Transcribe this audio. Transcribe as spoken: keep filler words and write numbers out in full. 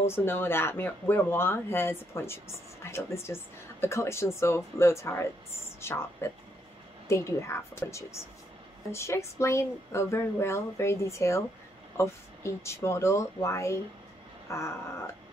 Also know that Wearmoi has pointe shoes. I thought it's just a collection of leotards shop, but they do have pointe shoes. And she explained uh, very well, very detailed of each model, why uh,